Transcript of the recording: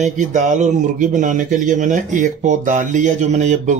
की दाल और मुर्गी बनाने के लिए मैंने एक पाव दाल लिया जो मैंने ये।